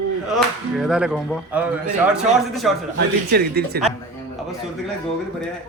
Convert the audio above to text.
ഏതായാലും combo. Shorts, ഇത് shorts. തിരിച്ചെടുക്ക്, തിരിച്ചെടുക്ക്. അപ്പൊ സുഹൃത്തുക്കളെ, ഗോകുൽ പറയാ.